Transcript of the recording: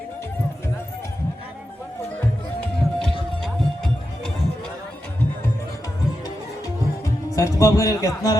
సత్యబాబు గారు వీళ్ళకి ఇస్తున్నారా?